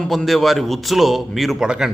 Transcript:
పొందే వారి ఉచ్చులో మీరు పడకండి.